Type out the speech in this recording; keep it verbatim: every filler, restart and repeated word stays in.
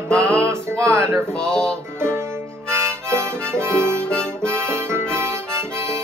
Most wonderful.